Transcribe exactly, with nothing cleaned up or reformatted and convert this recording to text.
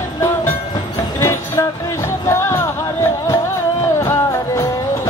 Krishna Krishna Hare Hare.